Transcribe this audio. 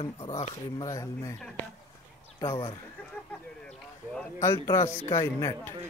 और आखिरी मराहिल में tower ultra sky net.